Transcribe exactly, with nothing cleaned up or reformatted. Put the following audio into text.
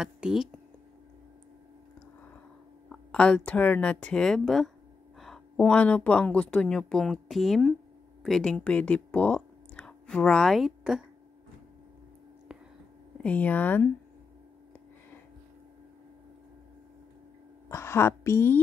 Alternative. Kung ano po ang gusto nyo pong theme, pwedeng pwede po. Bright. Ayan. Happy.